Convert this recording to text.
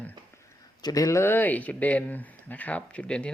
จุดเด่นเลยจุดเด่นนะครับ จุดเด่นที่